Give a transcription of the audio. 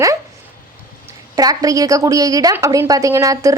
Tractor இருக்கக்கூடிய இடம் அப்படின்னு பார்த்தீங்கன்னா.